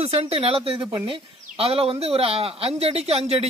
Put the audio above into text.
Send நிலத்தை இது பண்ணி அதில் வந்து ஒரு 5 அடிக்கு 5 அடி.